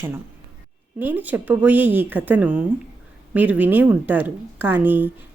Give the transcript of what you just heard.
నేను చెప్పబోయే ఈ కథను మీరు వినే ఉంటారు, కానీ.